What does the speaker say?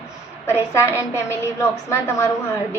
પરેશા and family વ્લોગ્સમાં તમારું હાર્દિક.